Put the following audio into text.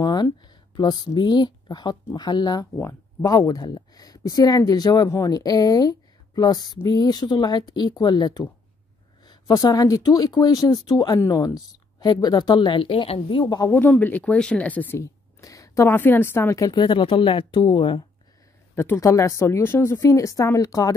1 plus B رح أحط محلها 1. بعوض هلا بصير عندي الجواب هون A plus B شو طلعت؟ Equal ل 2. فصار عندي two equations، two unknowns. هيك بقدر اطلع ال A and B وبعوضهم بال equation الأساسية. طبعا فينا نستعمل calculator لطلع ال two، لتطلع ال solutions، وفيني استعمل القاعدة.